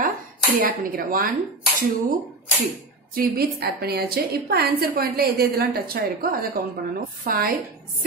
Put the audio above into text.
3 add பண்ணிக்கிறேன். 1 2 3 3 beads add பண்ணியாச்சு. இப்போ ஆன்சர் பாயிண்ட்ல எது எதெல்லாம் டச் ஆயிருக்கோ அதை கவுண்ட் பண்ணணும். 5.